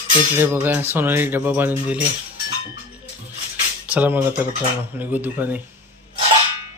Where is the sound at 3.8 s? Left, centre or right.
Centre.